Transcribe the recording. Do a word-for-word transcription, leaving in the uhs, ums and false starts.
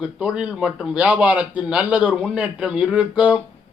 தொழில் மற்றும் வியாபாரத்தில் நல்லதொரு முன்னேற்றம் இருக்கும்.